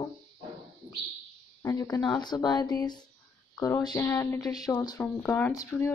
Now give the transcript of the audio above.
And you can also buy these crochet hand knitted shawls from Garnstudio.